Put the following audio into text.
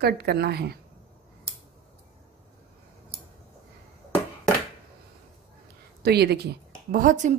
Cut करना है। तो ये देखिए बहुत सिंपल।